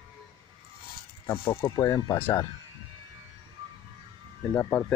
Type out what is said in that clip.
Tampoco pueden pasar. Es la parte